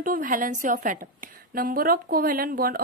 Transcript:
To valency of atom. Number of covalent bond.